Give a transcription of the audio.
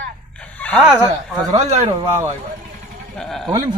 हाँ, अच्छा, ससुराल जाए रहो, वाह, वाह, वाह। होली में।